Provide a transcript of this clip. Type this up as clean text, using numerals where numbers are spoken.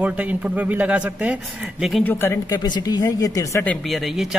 Volt input में भी लगा सकते हैं, लेकिन जो करंट कैपेसिटी है ये 63 एम्पियर है। ये